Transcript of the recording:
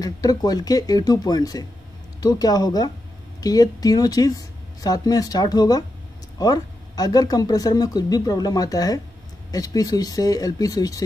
Conductor coil के A2 point से। तो क्या होगा कि ये तीनों चीज़ साथ में स्टार्ट होगा और अगर कंप्रेसर में कुछ भी प्रॉब्लम आता है HP switch से, LP switch से।